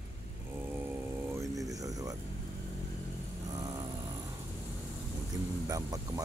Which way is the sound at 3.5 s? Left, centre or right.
Centre.